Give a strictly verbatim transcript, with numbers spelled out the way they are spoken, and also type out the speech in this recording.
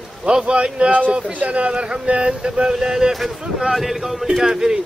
واعف عنا واغفر لنا وارحمنا أنت مولانا فانصرنا على القوم الكافرين.